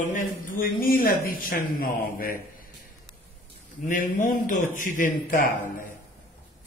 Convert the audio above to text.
Nel 2019 nel mondo occidentale.